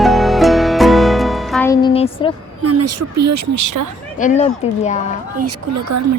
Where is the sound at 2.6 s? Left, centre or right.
Right.